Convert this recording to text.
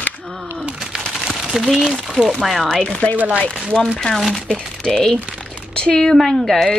So these caught my eye because they were like £1.50. 2 mango.